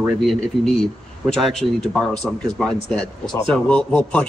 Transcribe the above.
Rivian if you need, which I actually need to borrow some because mine's dead. So we'll plug